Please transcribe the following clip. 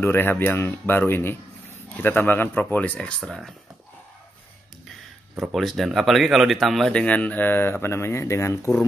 Rehab yang baru ini, kita tambahkan propolis ekstra. Propolis, dan apalagi kalau ditambah dengan apa namanya, dengan kurma.